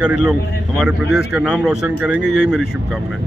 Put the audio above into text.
इन लोग हमारे प्रदेश का नाम रोशन करेंगे, यही मेरी शुभकामनाएं।